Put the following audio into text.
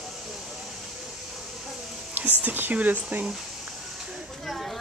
It's the cutest thing.